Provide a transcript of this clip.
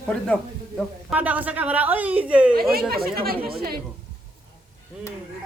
ফরিদ দাও দাও। দেখো ক্যামেরা ওই যে। ওই যে।